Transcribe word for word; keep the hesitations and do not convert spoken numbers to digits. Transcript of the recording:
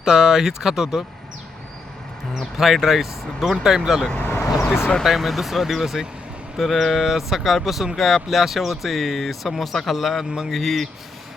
आता हीच खात होतो फ्राईड राईस. दोन टाईम झालं, आज तिसरा टाईम आहे, दुसरा दिवस आहे. तर अं, सकाळपासून काय आपल्या आशावच आहे, समोसा खाल्ला आणि मग ही.